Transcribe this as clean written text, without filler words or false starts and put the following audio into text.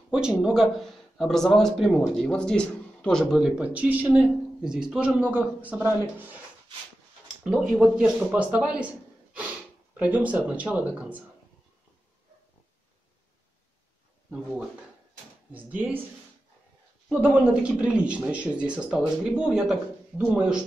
Очень много образовалось примордий. Вот здесь тоже были подчищены, здесь тоже много собрали. Ну и вот те, что пооставались, пройдемся от начала до конца. Вот. Здесь, ну, довольно-таки прилично. Еще здесь осталось грибов. Я так думаю,